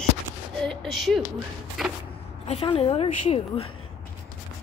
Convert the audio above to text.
A shoe. I found another shoe.